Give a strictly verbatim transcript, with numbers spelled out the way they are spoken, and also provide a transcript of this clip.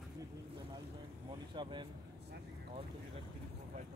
Then I went, Monisha Ben, also we got three, four, five.